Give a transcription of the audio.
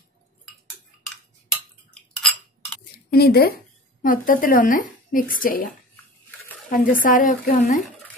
ഇനി ഇത് മൊത്തത്തിലൊന്ന് മിക്സ് ചെയ്യാം. പഞ്ചസാരയൊക്കെ ഒന്ന്